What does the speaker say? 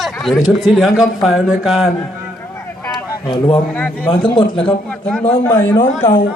อยู่ในชุดสีเหลืองครับฝ่ายอำนวยการ รวมมาทั้งหมดแหละครับ ทั้งน้องใหม่น้องเก่า